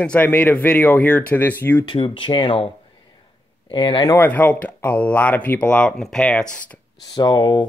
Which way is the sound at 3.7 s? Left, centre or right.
Left.